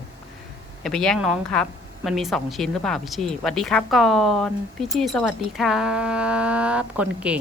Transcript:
อย่าไปแย่งน้องครับ มันมีสองชิ้นหรือเปล่าพี่ชี่สวัสดีครับก่อน พี่ชี่สวัสดีครับ คนเก่ง